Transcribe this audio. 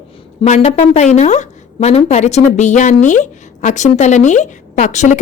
మండపం పైన మనం పరిచిన బియ్యాన్ని, అక్షింతలని పక్షులకి.